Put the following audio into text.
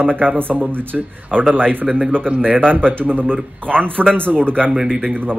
സാധാരണക്കാരനെ സംബന്ധിച്ച് അവരുടെ ലൈഫിൽ എന്തെങ്കിലുമൊക്കെ നേടാൻ പറ്റുമെന്നുള്ളൊരു കോൺഫിഡൻസ് കൊടുക്കാൻ വേണ്ടിയിട്ടെങ്കിലും നമ്മൾ.